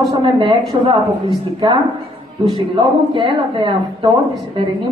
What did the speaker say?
Δώσαμε με έξοδα αποκλειστικά του συλλόγου και έλαβε αυτό τη σημερινή.